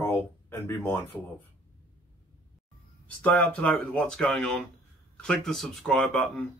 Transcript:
And be mindful of. Stay up to date with what's going on. Click the subscribe button.